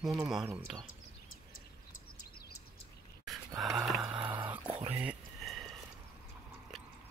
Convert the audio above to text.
ものもあるんだ。あー、これ。